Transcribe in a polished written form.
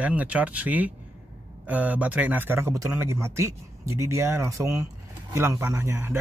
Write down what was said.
Dan nge-charge si baterai. Nah, sekarang kebetulan lagi mati, jadi dia langsung hilang panahnya.